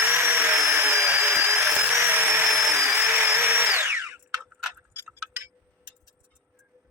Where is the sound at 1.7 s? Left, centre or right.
Right.